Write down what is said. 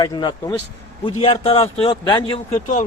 Aydınlatmamız. Bu diğer tarafta yok. Bence bu kötü olmuş.